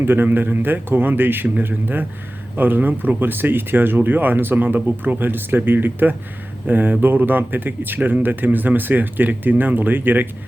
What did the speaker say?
Dönemlerinde, kovan değişimlerinde arının propolise ihtiyacı oluyor. Aynı zamanda bu propolisle birlikte doğrudan petek içlerinde temizlemesi gerektiğinden dolayı gerek